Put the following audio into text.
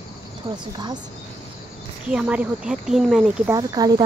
थोड़ा सा घास। ये हमारी होती है 3 महीने की दाल, काली दाल।